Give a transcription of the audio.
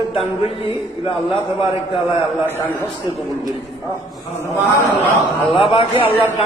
দান গইল্লে, ইবা আল্লাহ তাবারক তাআলা আল্লাহর ডান হস্তে কবুল গরিবো। আল্লাহ পাকে আল্লাহর ডান